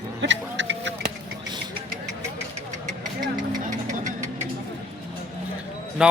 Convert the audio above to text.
Now.